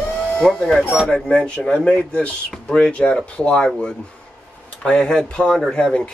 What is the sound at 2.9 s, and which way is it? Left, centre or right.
Speech, centre.